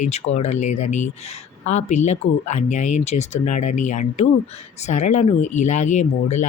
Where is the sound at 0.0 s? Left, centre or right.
Left.